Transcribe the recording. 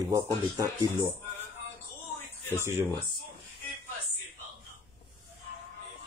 Vois comme étant une loi. Excusez-moi.